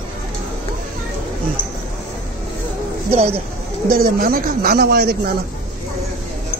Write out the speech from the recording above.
इधर इधर इधर इधर नाना का नाना वहाँ देख नाना।